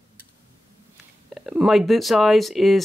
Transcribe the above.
My boot size is